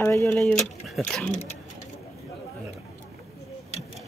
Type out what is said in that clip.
A ver, yo le ayudo.